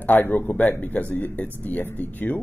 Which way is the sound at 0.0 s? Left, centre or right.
Left.